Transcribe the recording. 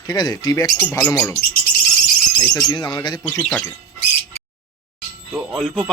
ঠিক আছে, টি ব্যাগ খুব ভালো মলম। এইসব জিনিস আমাদের কাছে প্রচুর থাকে। তো অল্প।